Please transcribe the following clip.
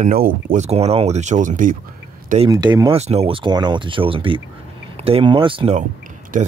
Know what's going on with the chosen people. They must know what's going on with the chosen people. They must know that.